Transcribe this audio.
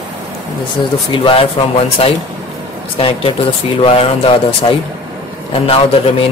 This is the field wire from one side. It's connected to the field wire on the other side, and now the